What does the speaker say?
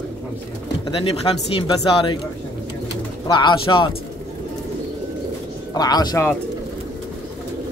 هذني ب50 بزارق. رعاشات رعاشات.